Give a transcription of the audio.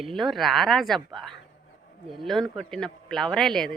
Yellow రారాజబ్బా, ఎల్లోని కొట్టిన ఫ్లవరే లేదు.